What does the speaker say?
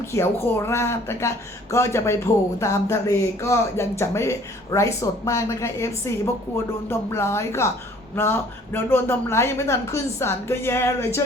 เขียวโคราชนะคะ ก็จะไปโผล่ตามทะเลก็ยังจะไม่ไร้สดมากนะคะ FC เพราะกลัวโดนทำร้ายค่ะเนาะเดี๋ยวโดนทำร้ายยังไม่ทันขึ้นศาลก็แย่เลย